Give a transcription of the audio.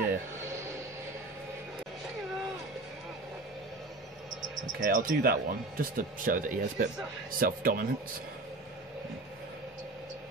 Yeah. Okay, I'll do that one, just to show that he has a bit of self-dominance.